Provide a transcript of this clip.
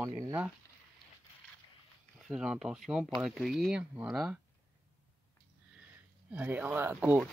Prendre une là. Faisons attention pour l'accueillir, voilà. Allez, on va à côte.